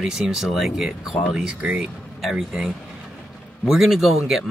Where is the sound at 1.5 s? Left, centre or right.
Right.